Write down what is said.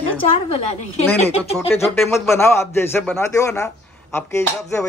चार बना देंगे। नहीं नहीं, तो छोटे छोटे मत बनाओ, आप जैसे बनाते हो ना आपके हिसाब से।